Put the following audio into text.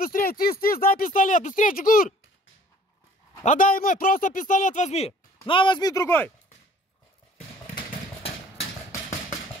Быстрее, тис, тис, дай пистолет, быстрее, Джигур! Отдай ему, просто пистолет возьми. На, возьми другой.